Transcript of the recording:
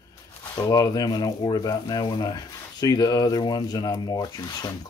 A lot of them I don't worry about now when I see the other ones, and I'm watching some.